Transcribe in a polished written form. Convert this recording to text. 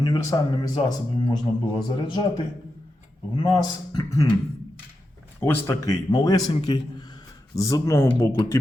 Універсальними засобами можна було заряджати. В нас ось такий малесенький. З одного боку.